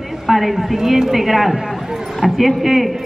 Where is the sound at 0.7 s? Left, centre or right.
Centre.